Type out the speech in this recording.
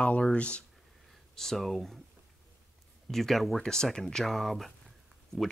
So you've got to work a second job, which